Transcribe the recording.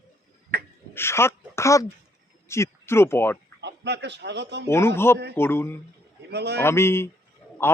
সাক্ষাৎ চিত্রপট আপনাকে স্বাগতম অনুভব করুন। আমি।